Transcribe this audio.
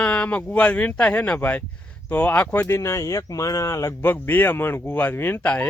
આમાં ગુવાર વીણતા છે ને ભાઈ, તો આખો દીના એક માણા લગભગ 2 મણ ગુવાર વીણતા છે.